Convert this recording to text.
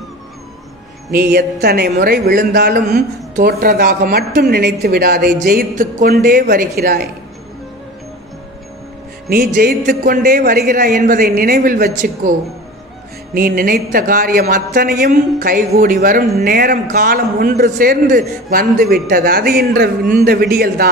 நீ எத்தனை முறை விழுந்தாலும் தோற்றதாக மட்டும் நினைத்து விடாதே. ஜெயித்து கொண்டே வருகிறாய். நீ ஜெயித்து கொண்டே வருகிறாய் என்பதை நினைவில் வச்சுக்கோ. நீ நினைத்த காரியம் அத்தனையும் கைகூடி வரும் நேரம் காலம் ஒன்று சேர்ந்து வந்துவிட்டது. அது இந்த விடியல்தான்.